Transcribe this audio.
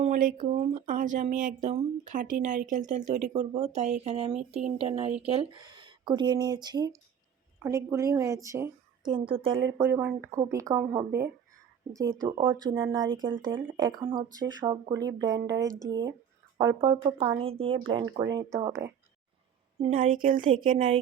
আলাইকুম। আজ আমি একদম খাঁটি নারিকেল তেল তৈরি করব, তাই এখানে আমি 3টা নারিকেল কুড়িয়ে নিয়েছি। অনেকগুলি হয়েছে, কিন্তু তেলের পরিমাণ খুবই কম হবে, যেহেতু অরিজিনাল নারিকেল তেল। এখন হচ্ছে সবগুলি ব্লেন্ডারে দিয়ে অল্প অল্প পানি দিয়ে ব্লেন্ড করে নিতে হবে। নারিকেল থেকে।